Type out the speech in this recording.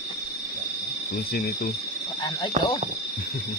Con xin itu. Có ăn ếch đâu.